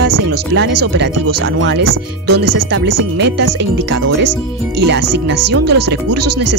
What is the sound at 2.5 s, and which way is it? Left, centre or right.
Speech, right.